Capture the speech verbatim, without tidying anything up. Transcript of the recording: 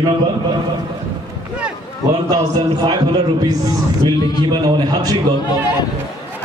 Remember, one thousand five hundred rupees will be given on a hat-trick goal.